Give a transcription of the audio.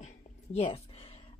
Yes.